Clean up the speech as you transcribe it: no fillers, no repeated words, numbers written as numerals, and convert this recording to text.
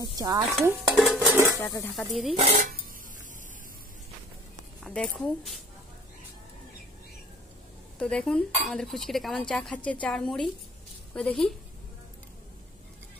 চা আছে, চাটা ঢাকা দিয়ে দিই। আর দেখো তো, দেখুন আমাদের ফুচকিটা কেমন চা খাচ্ছে, চার মুড়ি। ওই দেখি।